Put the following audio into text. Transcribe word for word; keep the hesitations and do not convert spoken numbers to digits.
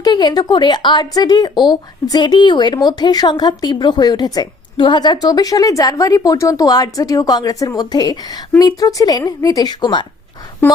কেন্দ্র করে আরজেডি ও জেডিইউ এর মধ্যে সংঘাত তীব্র হয়ে উঠেছে। দু হাজার চব্বিশ সালের জানুয়ারি পর্যন্ত আরজেডি ও কংগ্রেসের মধ্যে মিত্র ছিলেন নীতিশ কুমার।